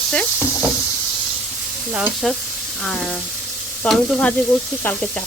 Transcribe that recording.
লাউ শাক আর টমেটো ভাজি করছি, কালকে।